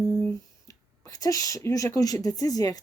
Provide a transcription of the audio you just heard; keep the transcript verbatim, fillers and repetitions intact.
Chcesz już jakąś decyzję,